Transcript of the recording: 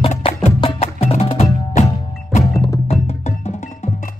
(no speech)